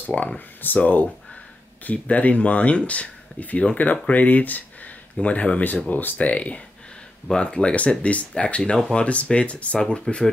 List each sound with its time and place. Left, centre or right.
0.0 s speech: left
5.9 s speech: left; by 10.3 s centre